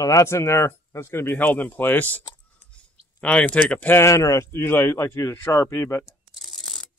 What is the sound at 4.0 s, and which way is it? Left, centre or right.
Speech, left.